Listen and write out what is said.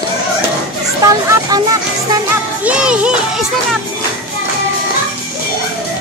Stand up, anak. Stand up. Yay! Stand up.